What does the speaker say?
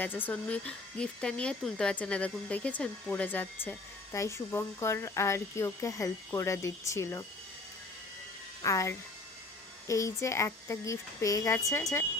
গেছে। সন্নু গিফটটা নিয়ে তুলতে পারছে না, দেখুন দেখেছেন পড়ে যাচ্ছে। তাই শুভঙ্কর আর কি ওকে হেল্প করে দিচ্ছিল। আর এই যে একটা গিফট পেয়ে গেছে।